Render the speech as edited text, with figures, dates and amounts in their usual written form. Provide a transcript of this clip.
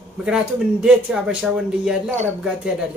ምክንያቱም እንዴት አበሻ ወንድ እያለ አረብ ጋር ትሄዳለች?